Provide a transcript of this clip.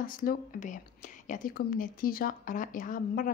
تغسلوا به، يعطيكم نتيجة رائعة مرة.